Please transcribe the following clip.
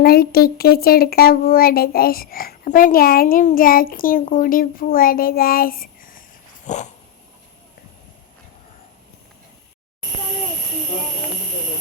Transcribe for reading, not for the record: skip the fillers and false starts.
ഞങ്ങൾ ടിക്കറ്റ് എടുക്കാൻ പോവാണ് ഗൈസ്. അപ്പൊ ഞാനും ജാക്കിയും കൂടി പോവാണ് ഗൈസ്.